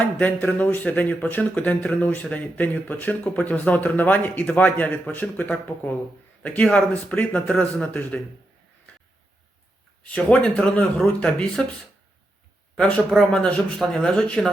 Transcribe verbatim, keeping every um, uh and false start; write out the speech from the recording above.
День тренуєшся, день відпочинку, день тренуєшся, день, день відпочинку, потім знову тренування і два дня відпочинку, і так по колу. Такий гарний спліт на три рази на тиждень. Сьогодні треную грудь та біцепс. Перша вправа в мене жим штанги лежачи на.